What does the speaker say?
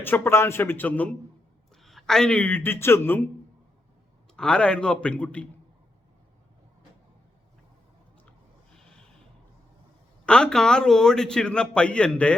രക്ഷപ്പെടാൻ ശ്രമിച്ചെന്നും അതിനെ ഇടിച്ചെന്നും. ആരായിരുന്നു ആ പെൺകുട്ടി? ആ കാർ ഓടിച്ചിരുന്ന പയ്യന്റെ